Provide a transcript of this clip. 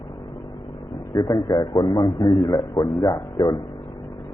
คือทั้งแก่คนมั่งมีและคนยากจน